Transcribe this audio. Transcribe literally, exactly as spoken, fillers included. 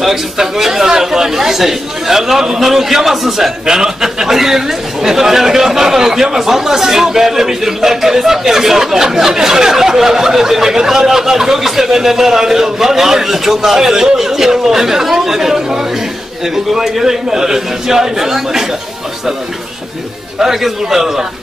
Bak şimdi takılayım biraz Erdal abi. Erdal abi bunları okuyamazsın sen. Ben o... Hangilerini? Burada telgraflar var, okuyamazsın. Vallahi siz Ezberlemiştir. Bunlar klasik telgraflar. Adamlar çok işte benden hali olmaz. Arzu çok arzu Evet, olsun, uğurlu olsun. Evet, evet. Evet. Okuma gerekmez. İki aynı. Herkes burada Erdal abi.